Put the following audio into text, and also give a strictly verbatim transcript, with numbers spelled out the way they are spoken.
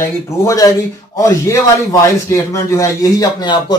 जाएगी, ट्रू हो जाएगी। और ये वाली वाइल स्टेटमेंट जो है यही अपने आप को।